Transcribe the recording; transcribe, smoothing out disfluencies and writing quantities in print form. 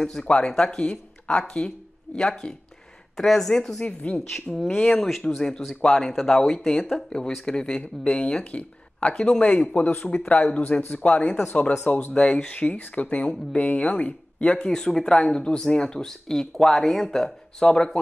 240 aqui, aqui e aqui. 320 menos 240 dá 80, eu vou escrever bem aqui. Aqui no meio, quando eu subtraio 240, sobra só os 10x que eu tenho bem ali. E aqui, subtraindo 240, sobra